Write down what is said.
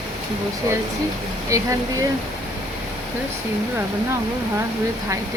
বসে আছি। এখান দিয়ে সিংহ ব্যাপার না, ওগুলো ধরা ঘুরে থাইটে।